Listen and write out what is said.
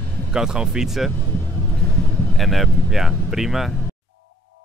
Ik kan het gewoon fietsen. En ja, prima.